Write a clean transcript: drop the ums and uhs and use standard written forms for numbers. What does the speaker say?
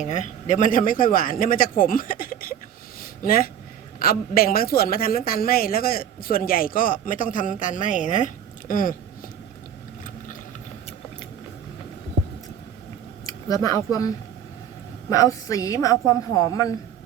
นะเดี๋ยวมันจะไม่ค่อยหวานเดี๋ยวมันจะขม นะเอาแบ่งบางส่วนมาทำน้ำตาลไหมแล้วก็ส่วนใหญ่ก็ไม่ต้องทำน้ำตาลไหมนะ เรามาเอาสีมาเอาความหอมมัน